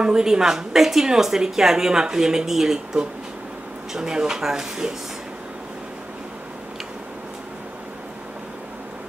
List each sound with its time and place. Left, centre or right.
0.0 s a woman's voice: centre